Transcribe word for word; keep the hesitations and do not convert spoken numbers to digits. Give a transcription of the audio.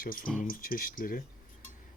Sunduğumuz çeşitleri.